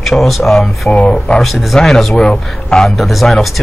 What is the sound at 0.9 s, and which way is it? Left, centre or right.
Speech, centre.